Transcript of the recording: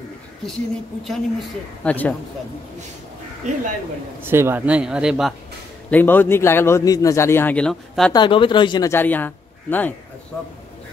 किसी ने पूछा नहीं मुझसे। अच्छा। हम शादी की। से बात नहीं। अरे वाह, लेकिन बहुत नीक लागल, बहुत नीक नचारी अहाँ गेलहुँ। तऽ एतऽ गबैत रहै छियै नचारी अहाँ नहि? सब।